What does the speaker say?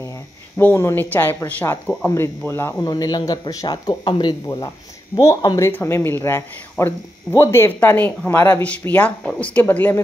हैं। वो उन्होंने चाय प्रसाद को अमृत बोला, उन्होंने लंगर प्रसाद को अमृत बोला, वो अमृत हमें मिल रहा है। और वो देवता ने हमारा विष पिया और उसके बदले हमें।